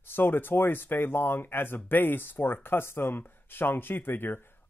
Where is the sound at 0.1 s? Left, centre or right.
Left.